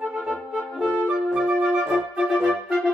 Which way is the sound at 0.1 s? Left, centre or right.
Right.